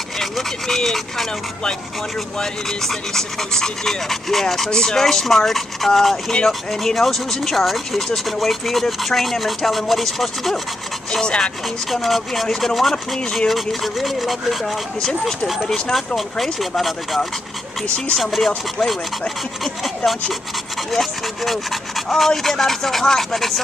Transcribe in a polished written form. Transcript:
And look at me and kind of like wonder what it is that he's supposed to do. Yeah, so he's very smart. And he knows who's in charge. He's just going to wait for you to train him and tell him what he's supposed to do. So Exactly. He's going to want to please you. He's a really lovely dog. He's interested, but he's not going crazy about other dogs. He sees somebody else to play with, but don't you? Yes, you do. Oh, he did. I'm so hot, but it's so